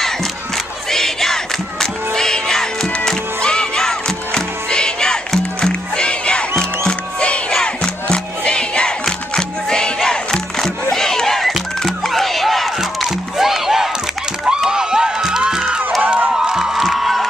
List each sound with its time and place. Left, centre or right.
0.8 s music: centre; by 7.5 s left
7.6 s crowd: left
9.3 s music: centre
10.0 s battle cry: centre
11.5 s music: centre
14.4 s a sound: centre
16.0 s crowd: right
16.4 s music: centre